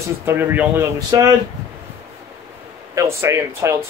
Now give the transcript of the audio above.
Is WWE only, like we said. It'll say in the title.